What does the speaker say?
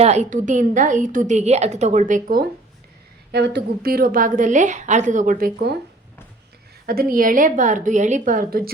ಈ ತುದಿಯಿಂದ ಈ ತುದಿಗೆ ಅಳತೆ ತಗೊಳ್ಬೇಕು. ಯಾವತ್ತು ಗುಬ್ಬಿರೋ ಭಾಗದಲ್ಲೇ ಅಳತೆ ತಗೊಳ್ಬೇಕು. ಅದನ್ನು ಎಳೆಬಾರ್ದು, ಎಳಿಬಾರ್ದು.